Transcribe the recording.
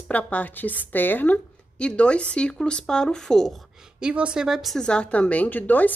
Para a parte externa e 2 círculos para o forro. E você vai precisar também de 2